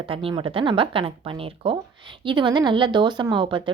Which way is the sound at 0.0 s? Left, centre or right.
Right.